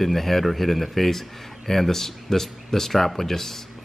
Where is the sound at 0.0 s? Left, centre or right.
Centre.